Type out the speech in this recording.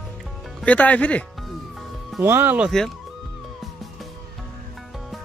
यता आयो फेरि उहाँ ल थियो।